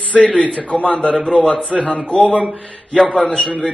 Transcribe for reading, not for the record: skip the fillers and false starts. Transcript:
Підсилюється команда Реброва Циганковим. Я впевнений, що він вийде.